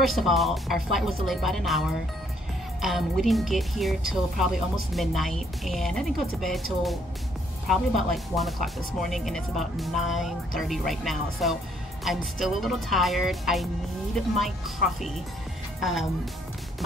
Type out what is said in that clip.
First of all, our flight was delayed about an hour. We didn't get here till probably almost midnight, and I didn't go to bed till probably about like 1 o'clock this morning, and it's about 9:30 right now. So I'm still a little tired. I need my coffee.